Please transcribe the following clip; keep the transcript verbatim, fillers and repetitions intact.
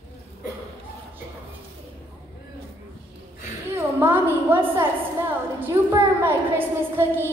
Ew, Mommy, what's that smell? Did you burn my Christmas cookie?